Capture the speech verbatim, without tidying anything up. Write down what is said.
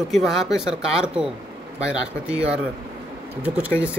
क्योंकि वहाँ पे सरकार तो भाई राष्ट्रपति और जो कुछ कहिए।